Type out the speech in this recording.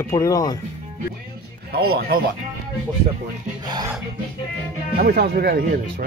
Put it on. Hold on, hold on. What's that point? How many times we got to hear this, right?